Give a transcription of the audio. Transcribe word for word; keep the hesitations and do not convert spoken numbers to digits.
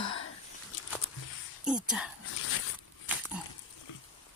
นี่จ้ะ